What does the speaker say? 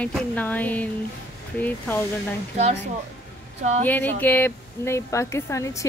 99, 3099, यानी कि नहीं, पाकिस्तानी।